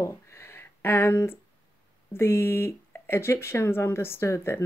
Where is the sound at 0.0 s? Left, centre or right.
Left.